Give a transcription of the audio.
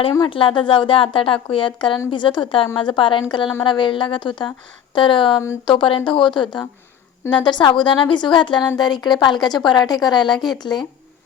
म्हटलं आता जाऊ द्या, आता टाकूयात, कारण भिजत होता. माझं पारायण करायला मला वेळ लागत होता, तर तोपर्यंत होत होतं. नंतर साबुदाणा भिजू घातल्यानंतर इकडे पालकाचे पराठे करायला घेतले.